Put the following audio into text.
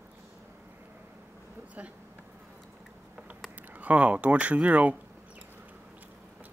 好好多吃鱼肉。